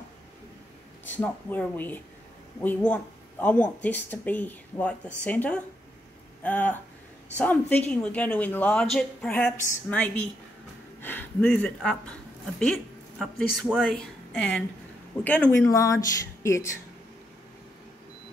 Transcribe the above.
It's not where we want. I want this to be like the center. So I'm thinking we're going to enlarge it, perhaps, maybe move it up a bit, up this way, and we're going to enlarge it.